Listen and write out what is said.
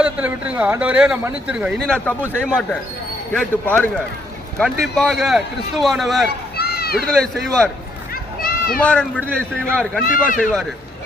விட்டுருங்க. ஆண்டவரே நான் மன்னிச்சிருங்க, இனி நான் தப்பு செய்ய மாட்டேன். கேட்டு பாருங்க, கண்டிப்பாக கிறிஸ்துவானவர் விடுதலை செய்வார். குமாரன் விடுதலை செய்வார், கண்டிப்பா செய்வார்.